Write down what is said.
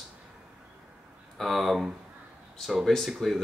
So basically